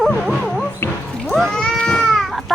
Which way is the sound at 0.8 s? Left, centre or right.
Left.